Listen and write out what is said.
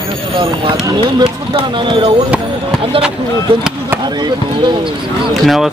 మేము పెట్టుకుంటాను నాన్న, అందరూ.